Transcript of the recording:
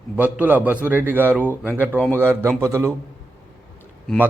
బత్తుల బసిరెడ్డి గారు, వెంకట్రామ గారు దంపతులు.